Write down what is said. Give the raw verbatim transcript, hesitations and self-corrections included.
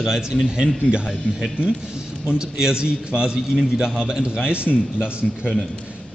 Bereits in den Händen gehalten hätten und er sie quasi ihnen wieder habe entreißen lassen können.